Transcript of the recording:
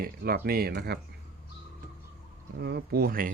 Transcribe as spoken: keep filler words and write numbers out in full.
รอบนี้นะครับ เออปูให้